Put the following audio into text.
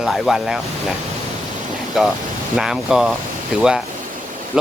หลายวันแล้วนะ ก็น้ำก็ถือว่า